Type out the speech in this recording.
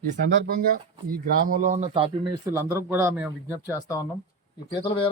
ఈ సందర్భంగా ఈ గ్రామంలో ఉన్న తాపీ మేస్త్రులందరూ కూడా మేము విజ్ఞప్తి చేస్తా ఉన్నాం. ఈ పీతల.